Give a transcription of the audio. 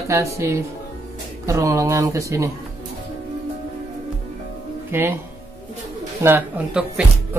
Kasih kerung lengan ke sini. Oke. Nah, untuk